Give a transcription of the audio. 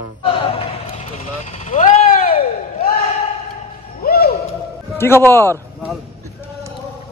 কি খবৰ?